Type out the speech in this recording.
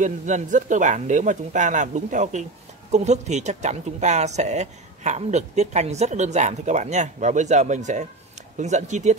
Nguyên nhân rất cơ bản, nếu mà chúng ta làm đúng theo cái công thức thì chắc chắn chúng ta sẽ hãm được tiết canh rất là đơn giản thôi các bạn nhé. Và bây giờ mình sẽ hướng dẫn chi tiết.